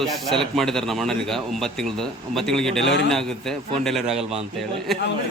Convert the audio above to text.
Select ಮಾಡಿದ್ದಾರೆ ನಮ್ಮ ಅಣ್ಣನಿಗ. 9 ತಿಂಗಳದು, 9 ತಿಂಗಳಿಗೆ ಡೆಲಿವರಿನೇ ಆಗುತ್ತೆ, ಫೋನ್ ಡೆಲಿವರಿ ಆಗಲ್ವಾ ಅಂತೇಳಿ.